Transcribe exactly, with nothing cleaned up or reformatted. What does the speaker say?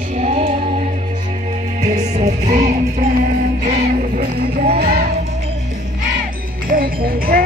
Bersatu dan berbeda.